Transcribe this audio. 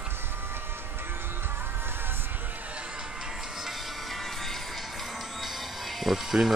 Last